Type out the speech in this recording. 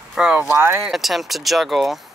Bro, why attempt to juggle?